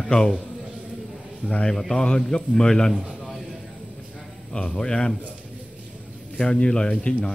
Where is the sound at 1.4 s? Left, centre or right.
Centre.